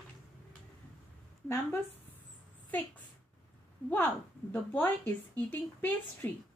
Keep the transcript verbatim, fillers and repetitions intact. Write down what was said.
Number six. Wow, the boy is eating pastry.